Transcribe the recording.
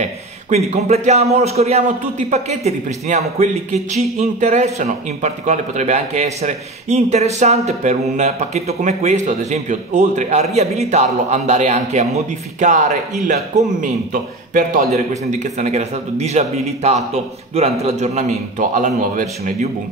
Quindi completiamolo, scorriamo tutti i pacchetti, ripristiniamo quelli che ci interessano. In particolare potrebbe anche essere interessante per un pacchetto come questo, ad esempio, oltre a riabilitarlo, andare anche a modificare il commento per togliere questa indicazione che era stato disabilitato durante l'aggiornamento alla nuova versione di Ubuntu.